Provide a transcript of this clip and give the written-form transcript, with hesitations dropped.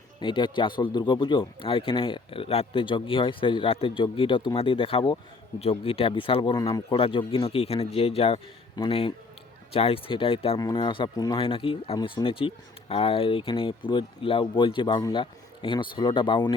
এটা হচ্ছে আসল দুর্গাপুজো। আর এখানে রাত্রে যজ্ঞ হয়, সেই রাতের যজ্ঞটা তোমাদের দেখাবো। যজ্ঞটা বিশাল বড় নামকরা যজ্ঞ নাকি, এখানে যে যা মানে চাই সেটাই তার মনের আশা পূর্ণ হয় নাকি, আমি শুনেছি। আর এখানে পুরোহিতরাও বলছে বাউনরা, এখানে 16টা বাউনে।